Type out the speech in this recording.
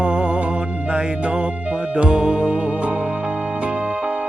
รในนพดล